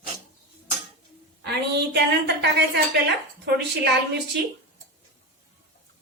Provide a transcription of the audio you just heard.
आणि त्यानंतर टाकायचं आपल्याला थोडीशी लाल मिरची.